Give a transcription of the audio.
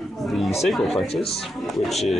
The sacral plexus, which